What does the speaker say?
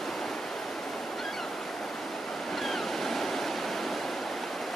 (no speech)